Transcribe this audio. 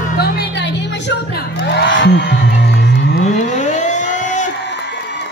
Government ITI Mashobra.